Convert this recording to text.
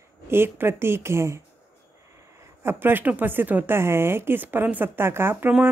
एक प्रतीक है। अब प्रश्न उपस्थित होता है कि इस परम सत्ता का प्रमाण।